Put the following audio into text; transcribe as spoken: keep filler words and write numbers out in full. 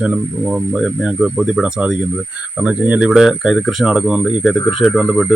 ഞങ്ങൾക്ക് ബോധ്യപ്പെടാൻ സാധിക്കുന്നത്. കാരണം വെച്ച് കഴിഞ്ഞാൽ ഇവിടെ കൈതക്കൃഷി നടക്കുന്നുണ്ട്. ഈ കൈതക്കൃഷിയായിട്ട് ബന്ധപ്പെട്ട്.